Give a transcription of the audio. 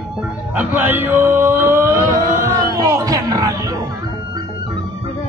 Abayu, moken rayu.